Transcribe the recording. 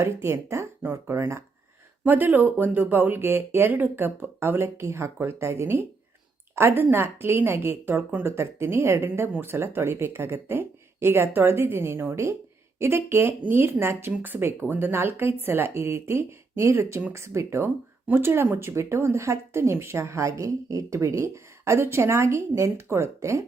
ರೀತಿ ಅಂತ ನೋಡ್ಕೊಳ್ಳೋಣ. ಮೊದಲು ಒಂದು ಬೌಲ್ಗೆ 2 ಕಪ್ ಅವಲಕ್ಕಿ ಹಾಕ್ಕೊಳ್ತಾ ಇದ್ದೀನಿ. ಅದನ್ನು ಕ್ಲೀನಾಗಿ ತೊಳ್ಕೊಂಡು ತರ್ತೀನಿ. 2ರಿಂದ 3 ಸಲ ತೊಳಿಬೇಕಾಗತ್ತೆ. ಈಗ ತೊಳೆದಿದ್ದೀನಿ ನೋಡಿ. ಇದಕ್ಕೆ ನೀರನ್ನ ಚಿಮುಕಿಸ್ಬೇಕು. ಒಂದು 4-5 ಸಲ ಈ ರೀತಿ ನೀರು ಚಿಮುಕಿಸ್ಬಿಟ್ಟು ಮುಚ್ಚಳ ಮುಚ್ಚಿಬಿಟ್ಟು ಒಂದು 10 ನಿಮಿಷ ಹಾಗೆ ಇಟ್ಬಿಡಿ. ಅದು ಚೆನ್ನಾಗಿ ನೆಂತ್ಕೊಳ್ಳುತ್ತೆ.